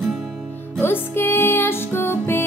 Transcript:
उसके अश्कों पे।